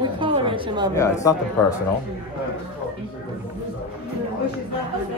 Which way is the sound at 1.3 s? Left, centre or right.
Centre.